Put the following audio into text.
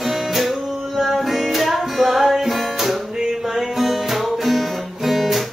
ดูแลระยะไกลจำได้ไหมว่าเขาเป็นห่วงคุณ